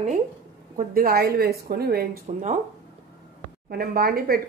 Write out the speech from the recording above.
కొద్దిగా ఆయిల్ వేసుకొని వేయించుకుందాం. మనం బాండి పెట్టు.